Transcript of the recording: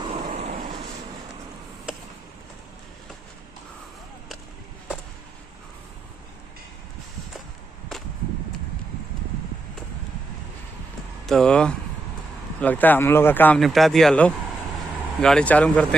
तो लगता है हम लोग का काम निपटा दिया लोग, गाड़ी चालू करते हैं।